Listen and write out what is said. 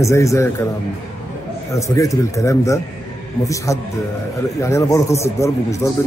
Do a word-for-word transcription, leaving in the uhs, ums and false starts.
زي زيك أنا أنا اتفاجئت بالكلام ده ومفيش حد، يعني أنا بره قصة ضرب ومش ضرب.